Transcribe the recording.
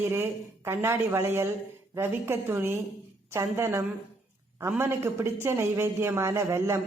கண்ணாடி வளையல், ரவிக்க துணி, சந்தனம், அம்மனுக்கு பிடிச்ச நைவேத்தியமான வெல்லம்.